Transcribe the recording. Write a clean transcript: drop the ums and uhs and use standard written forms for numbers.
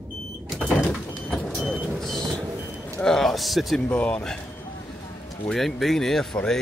Ah, Sittingbourne. We ain't been here for